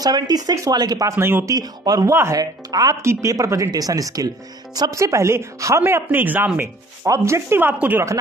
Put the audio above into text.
76 वाले के पास नहीं होती, और वह है आपकी paper presentation skill. सबसे पहले हमें अपने एग्जाम में ऑब्जेक्टिव आपको जो रखना।